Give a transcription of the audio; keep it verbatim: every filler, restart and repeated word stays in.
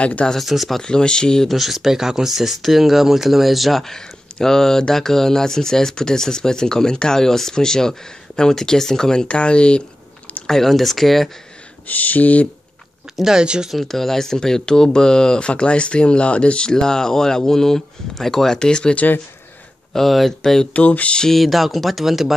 Da, s-a strâns patru lume și nu știu, sper că acum se strângă multă lume deja. Uh, dacă n-ați înțeles, puteți să-mi spuneți în comentarii, o să spun și eu mai multe chestii în comentarii, în descriere. Și da, deci eu sunt uh, live stream pe YouTube, uh, fac live stream la, deci la ora unu, adică ora treisprezece, uh, pe YouTube și da, acum poate vă întrebați.